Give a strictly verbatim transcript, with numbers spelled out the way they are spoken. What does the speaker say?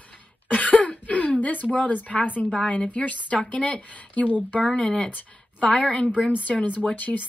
This world is passing by, and if you're stuck in it, you will burn in it. Fire and brimstone is what you